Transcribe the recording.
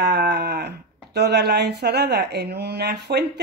Toda la ensalada en una fuente.